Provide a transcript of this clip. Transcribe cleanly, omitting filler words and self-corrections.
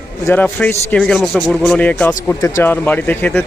যারা fresh chemical মুক্ত গুড়গুলো নিয়ে কাজ করতে চান, বাড়িতে খেতে।